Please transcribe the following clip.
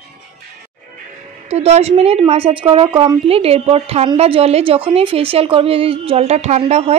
তো 10 minute massage করা complete. এরপর ঠান্ডা জলে যখনই ফেসিয়াল করবে, যদি জলটা ঠান্ডা হয়।